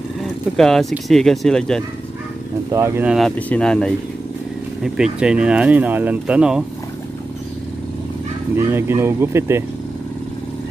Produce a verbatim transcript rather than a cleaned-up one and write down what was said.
Pagkasiksikan sila dyan. Yan, tawagin na natin si nanay. May pechay ni nanay, nakalanta na oh. Hindi niya ginugupit eh.